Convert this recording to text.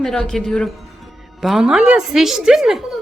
Merak ediyorum. Banu Alya seçtin mi?